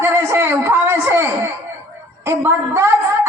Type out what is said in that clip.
કરે છે, ઉઠાવે છે, એ બધા જ.